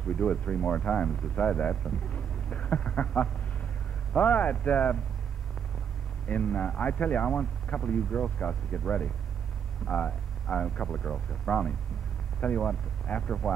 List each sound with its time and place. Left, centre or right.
0.1 s speech: centre
6.2 s speech: left